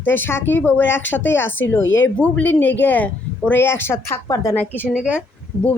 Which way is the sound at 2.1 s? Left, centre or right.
Left.